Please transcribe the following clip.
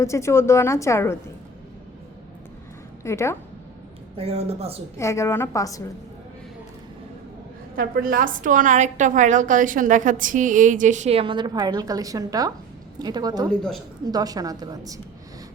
হচ্ছে 14 আনা 4 রতি। এটা 11 আনা 5 রতি। 11 আনা 5 রতি। তারপর লাস্ট ওয়ান আরেকটা ভাইরাল কালেকশন দেখাচ্ছি। এই যে সে আমাদের ভাইরাল কালেকশনটা, এটা কত? অনলি 10 আনা। 10 আনাতে পাচ্ছি।